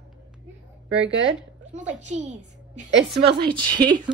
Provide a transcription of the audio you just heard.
Very good? It smells like cheese. It smells like cheese.